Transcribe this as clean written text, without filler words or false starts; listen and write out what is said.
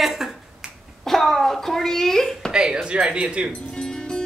Oh, corny! Hey, that's your idea too.